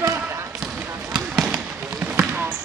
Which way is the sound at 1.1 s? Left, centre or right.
Centre.